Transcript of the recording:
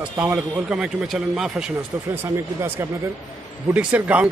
আসসালামু আলাইকুম, welcome back to my channel Maa fashion house. তো ফ্রেন্ডস, আমি কিন্তু আজকে আপনাদের বুটিক্সের গাউন।